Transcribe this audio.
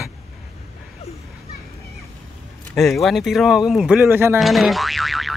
Wani piro kowe mumbul lho sanangane.